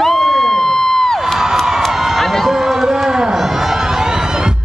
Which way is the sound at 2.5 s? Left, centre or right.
Centre.